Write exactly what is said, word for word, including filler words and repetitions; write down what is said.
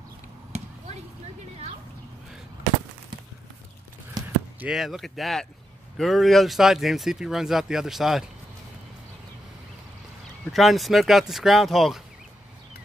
What, are you smoking it out? Yeah, look at that. Go over to the other side, James. See if he runs out the other side. We're trying to smoke out this groundhog.